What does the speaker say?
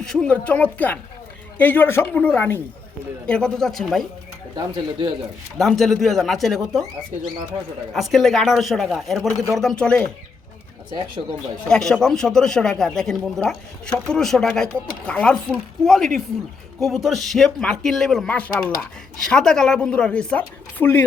সুন্দর চমৎকার। এই জোড়া সম্পূর্ণ রানিং। এর কত চাচ্ছেন ভাই? দাম চাইলে 2000। দাম চাইলে 2000, না চাইলে কত? আজকের জন্য 1800 টাকা। আজকের লেগে 1800 টাকা। এরপর কি দরদাম চলে? আচ্ছা, 100 কম ভাই। 100 কম, 1700 টাকা। দেখেন বন্ধুরা, 1700 টাকায় কত colourful, quality full কবুতর, শেপ, মার্কিন লেভেল মাশাল্লাহ। সাদা কালার বন্ধুরা, রেসার ফুললি।